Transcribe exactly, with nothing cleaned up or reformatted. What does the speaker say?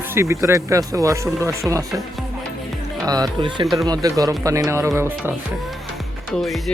ভিতরে একটা আছে, ওয়াশরুম টোয়াশরুম আছে। আর টুরিস্ট সেন্টারের মধ্যে গরম পানি নেওয়ারও ব্যবস্থা আছে। তো এই যে।